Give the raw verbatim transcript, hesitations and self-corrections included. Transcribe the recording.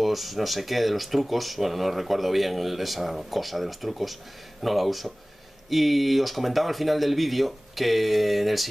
No sé qué, de los trucos. Bueno, no recuerdo bien esa cosa de los trucos, no la uso. Y os comentaba al final del vídeo que en el